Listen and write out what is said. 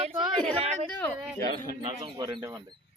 నరసం రెండు ఇవ్వండి.